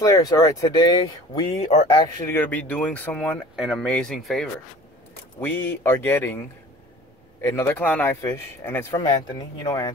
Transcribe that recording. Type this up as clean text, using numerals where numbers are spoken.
Slayers, all right, today we are actually going to be doing someone an amazing favor. We are getting another clown eyefish, and it's from Anthony. You know Anthony.